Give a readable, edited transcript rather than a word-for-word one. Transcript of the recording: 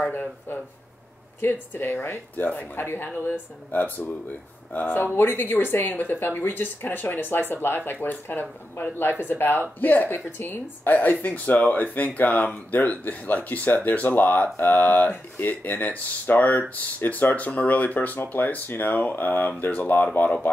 Of kids today, right? Definitely. Like, how do you handle this? And absolutely. So what do you think you were saying with the film? You were just kind of showing a slice of life, like what is kind of what life is about, basically, for teens? I think so. I think there, like you said, there's a lot. It starts from a really personal place, you know. There's a lot of autobiography.